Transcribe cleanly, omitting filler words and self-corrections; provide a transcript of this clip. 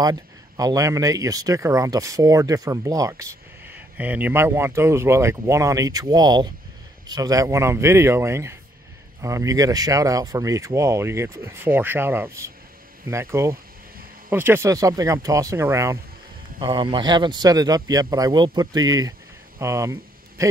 I'll laminate your sticker onto 4 different blocks. And you might want those, well, like one on each wall, so that when I'm videoing, you get a shout out from each wall. You get 4 shout outs. Isn't that cool? Well, it's just something I'm tossing around. I haven't set it up yet, but I will put the